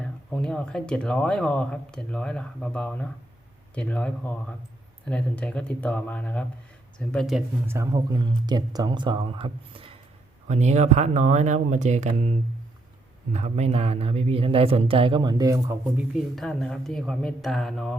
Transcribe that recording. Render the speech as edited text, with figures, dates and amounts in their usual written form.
องค์นี้เอาแค่700พอครับ700ละครับเบาๆเนาะ700พอครับท่านใดสนใจก็ติดต่อมานะครับ0871361722ครับ วันนี้ก็พระน้อยนะครับมาเจอกัน นะครับไม่นานนะพี่ๆท่านใดสนใจก็เหมือนเดิมขอบคุณพี่ๆทุกท่านนะครับ ที่ให้ความเมตตาน้อง